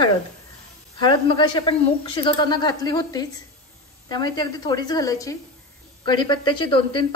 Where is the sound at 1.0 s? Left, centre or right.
Centre.